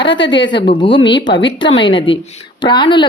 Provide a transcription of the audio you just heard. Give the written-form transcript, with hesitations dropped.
భారతదేశపు భూమి పవిత్రమైనది. ప్రాణుల.